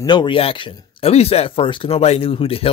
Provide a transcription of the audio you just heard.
No reaction. At least at first, because nobody knew who the hell